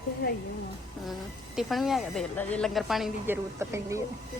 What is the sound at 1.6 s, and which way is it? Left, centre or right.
Speech, centre.